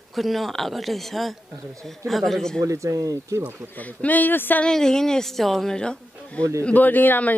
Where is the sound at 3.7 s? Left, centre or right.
Left.